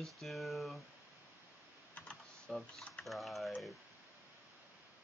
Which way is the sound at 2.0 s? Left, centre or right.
Centre.